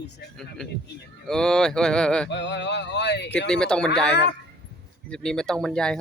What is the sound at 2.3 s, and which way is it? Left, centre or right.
Speech, left.